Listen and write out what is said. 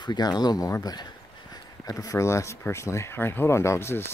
We got a little more, but I prefer less personally. All right, hold on, dogs. This is